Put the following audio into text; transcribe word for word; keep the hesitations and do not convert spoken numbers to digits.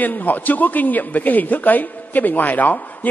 Họ chưa có kinh nghiệm về cái hình thức ấy, cái bề ngoài đó. Nhưng